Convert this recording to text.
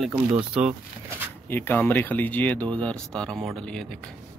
वालेकुम दोस्तों, ये कामरी खलीजी है 2017 मॉडल। ये देख।